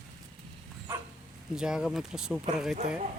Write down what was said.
ಜಾಗ ಮಾತ್ರ ಸೂಪರ್ ಆಗೈತೆ.